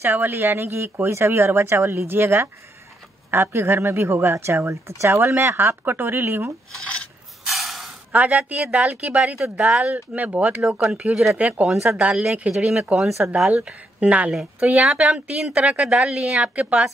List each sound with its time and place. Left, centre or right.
0.0 s speech: right
7.4 s a sound: centre
8.1 s speech: right
10.6 s speech: centre
11.7 s speech: centre